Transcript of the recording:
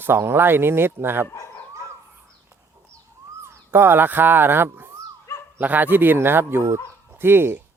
2 ไร่นิดๆนะครับ ก็ราคานะครับ ราคาที่ดินนะครับอยู่ที่